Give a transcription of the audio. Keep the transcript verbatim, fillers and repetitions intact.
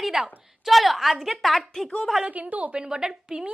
দাও। চলো, আজকে তার থেকেও ভালো কিন্তু open border premium.